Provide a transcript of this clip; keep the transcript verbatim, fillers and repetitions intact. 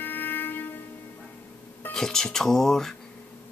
که چطور.